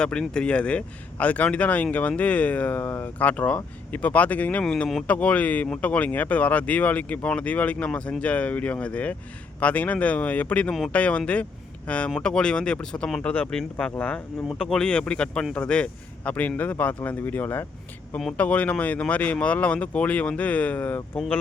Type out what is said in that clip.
அப்படின்னு தெரியாது. அதுக்காண்டி தான் நான் இங்கே வந்து காட்டுறோம். இப்போ பார்த்துக்கிட்டிங்கன்னா இந்த முட்டைக்கோழிங்க இப்போ வர தீபாவளிக்கு, போன தீபாவளிக்கு நம்ம செஞ்ச வீடியோங்க இது. பார்த்தீங்கன்னா இந்த எப்படி இந்த முட்டையை வந்து முட்டைக்கோழியை வந்து எப்படி சுத்தம் பண்ணுறது அப்படின்ட்டு பார்க்கலாம். இந்த முட்டைக்கோழியை எப்படி கட் பண்ணுறது அப்படின்றது பார்க்கலாம் இந்த வீடியோவில். இப்போ முட்டைக்கோழி நம்ம இந்த மாதிரி முதல்ல வந்து கோழியை வந்து பொங்கல்.